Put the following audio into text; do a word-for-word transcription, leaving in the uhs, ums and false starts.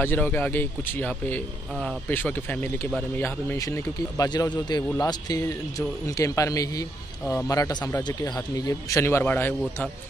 बाजीराव के आगे कुछ यहाँ पे पेशवा के फैमिली के बारे में यहाँ पे मेंशन है, क्योंकि बाजीराव जो थे वो लास्ट थे जो उनके एम्पायर में ही मराठा साम्राज्य के हाथ में ये शनिवार वाड़ा है वो था।